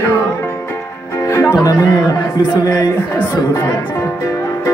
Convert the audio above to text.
Dans la mer, le soleil se reflète.